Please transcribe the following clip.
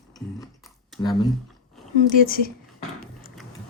Lemon. দিয়েছি।